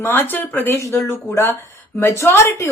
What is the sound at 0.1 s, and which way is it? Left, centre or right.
Speech, left.